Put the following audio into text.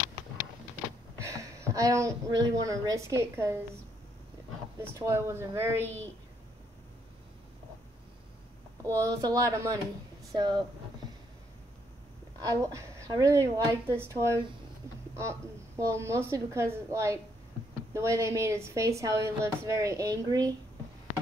I don't really want to risk it because this toy was a very, well, it was a lot of money. So I really like this toy, well, mostly because like the way they made his face, how he looks very angry.